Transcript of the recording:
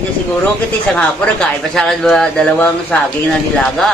Siguro kita isang hapon, nagkain pa sa akin dalawang saging na nilaga.